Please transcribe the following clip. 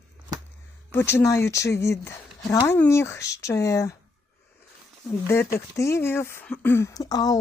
Починаючи від ранніх ще детективів.